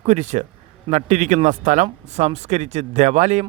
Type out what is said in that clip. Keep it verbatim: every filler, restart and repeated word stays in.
കുരിശ് നട്ടിരിക്കുന്ന സ്ഥലം സംസ്കരിച്ച് ദേവാലയം.